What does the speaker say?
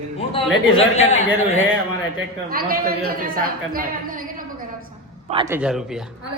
Ladies વર્કરની જરૂર છે અમારે. ટ્રેક્ટર મસ્ત વ્યવસ્થિત સાફ કરી નાખે. કેટલો પગાર આપશો? 5000 રૂપિયા. હાલો.